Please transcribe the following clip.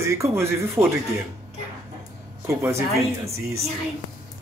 Guck mal, sie will Foto geben. Guck mal, sie will ja, siehst du.